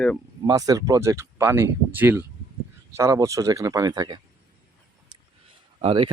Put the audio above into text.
মাছের প্রজেক্ট, পানি ঝিল, সারা বছর যেখানে পানি থাকে। আর এখানে।